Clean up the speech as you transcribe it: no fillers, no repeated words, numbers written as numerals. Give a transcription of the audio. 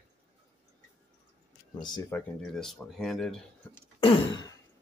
I'm gonna see if I can do this one-handed.